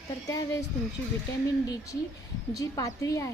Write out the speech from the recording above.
तर त्यावेळेस तुमची व्हिटॅमिन डीची जी पातळी आहे.